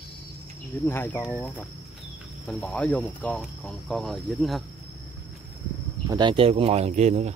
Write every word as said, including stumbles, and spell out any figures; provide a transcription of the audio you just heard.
Dính hai con luôn á. Mình bỏ vô một con, còn một con là dính ha. Mình đang treo con mồi đằng kia nữa kìa.